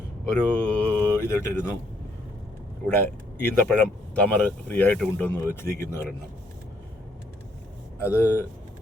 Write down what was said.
ഒരു ഇതിട്ടിരുന്നു, ഇവിടെ ഈന്തപ്പഴം തമർ ഫ്രീ ആയിട്ട് കൊണ്ടുവന്ന് വെച്ചിരിക്കുന്ന ഒരെണ്ണം. അത്.